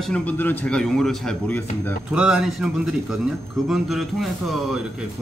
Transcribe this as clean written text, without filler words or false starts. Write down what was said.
하시는 분들은 제가 용어를 잘 모르겠습니다. 돌아다니시는 분들이 있거든요. 그분들을 통해서 이렇게.